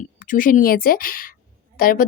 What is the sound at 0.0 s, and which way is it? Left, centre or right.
A woman's voice, left.